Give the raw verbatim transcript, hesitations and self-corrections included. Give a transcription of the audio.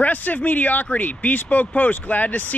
Progressive Mediocrity, Bespoke Post, glad to see.